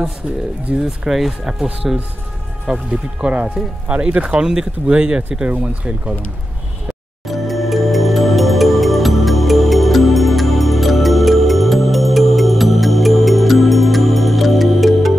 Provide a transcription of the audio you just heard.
Jesus Christ, apostles সব depict করা আছে। আর এটা কলম দেখে তো বোঝাই যাচ্ছে এটা রোমান স্টাইল কলম।